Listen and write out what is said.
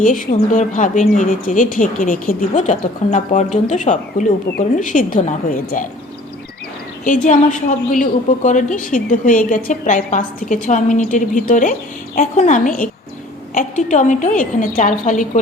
সুন্দরভাবে নেড়ে চেড়ে ঢেকে রেখে দিব যতক্ষণ না পর্যন্ত সবগুলি উপকরণই সিদ্ধ না হয়ে যায়। এই যে আমার সবগুলি উপকরণই সিদ্ধ হয়ে গেছে প্রায় 5 থেকে 6 মিনিটের ভিতরে। এখন আমি একটি টমেটো এখানে 4 ফালি করে।